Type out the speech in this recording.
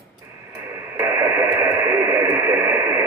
Placa, placa 3, Brasil.